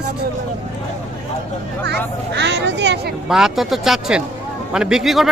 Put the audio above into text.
72 তো চাচ্ছেন, মানে বিক্রি করবেন।